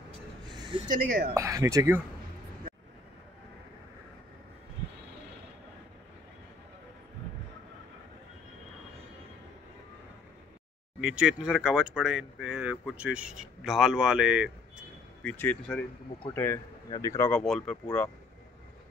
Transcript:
नीचे चले गए यार। नीचे क्यों? नीचे इतने सारे कवच पड़े इन पे, कुछ ढाल वाले, पीछे इतने सारे इनके मुकुट है, यहाँ दिख रहा होगा वॉल पर पूरा।